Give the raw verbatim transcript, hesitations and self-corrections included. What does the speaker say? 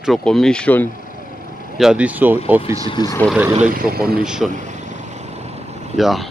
Electoral Commission. Yeah, this office, it is for the Electoral Commission. Yeah.